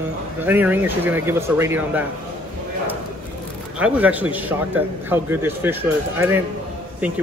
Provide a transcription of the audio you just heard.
The onion ring, and she's gonna give us a rating on that. I was actually shocked at how good this fish was. I didn't think it